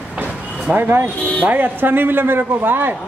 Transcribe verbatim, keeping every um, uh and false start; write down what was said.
भाई भाई भाई अच्छा नहीं मिला मेरे को भाई।